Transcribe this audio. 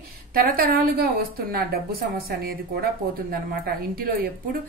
తరతరాలుగా వస్తున్న డబ్బు సమస్య అనేది కూడా పోతుందన్నమాట. ఇంటిలో ఎప్పుడు